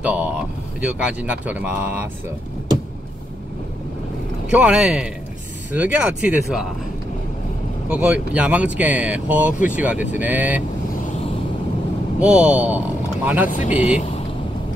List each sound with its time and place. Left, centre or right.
0.7 s speech: centre
4.5 s speech: centre
7.9 s speech: centre
12.2 s speech: centre
13.5 s speech: left